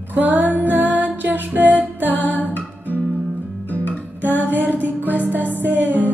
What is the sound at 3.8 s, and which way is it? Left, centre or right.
Music, left.